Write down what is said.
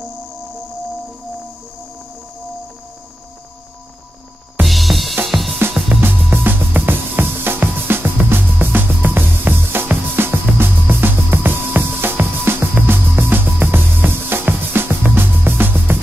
(no speech)